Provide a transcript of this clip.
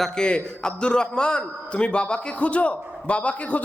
ডাকে, আব্দুর রহমান, তুমি বাবাকে খুঁজো, বাবাকে খুঁজো।